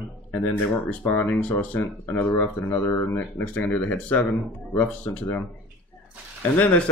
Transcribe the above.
And then they weren't responding, so I sent another rough and another. And next thing I knew, they had 7 roughs sent to them. And then they said,